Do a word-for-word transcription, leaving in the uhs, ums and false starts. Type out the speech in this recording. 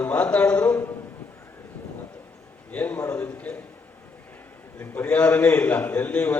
ಮಾತಾಡಿದ್ರು ಏನ್ ಮಾಡೋದು ಇದಕ್ಕೆ? ಇದಕ್ಕೆ ಪರಿಹಾರನೇ ಇಲ್ಲ. ಎಲ್ಲಿ.